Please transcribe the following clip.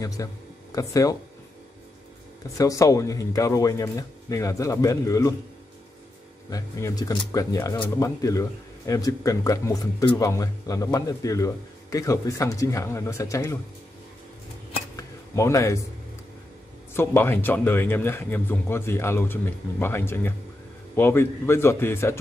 Em xem, cắt xéo sâu như hình caro anh em nhé, nên là rất là bén lửa luôn. Đây, anh em chỉ cần quẹt nhẹ là nó bắn tia lửa. Em chỉ cần quẹt 1/4 vòng này là nó bắn được tia lửa, kết hợp với xăng chính hãng là nó sẽ cháy luôn. Mẫu này shop bảo hành trọn đời anh em nhé. Anh em dùng có gì alo cho mình, mình bảo hành cho anh em. Với ruột thì sẽ.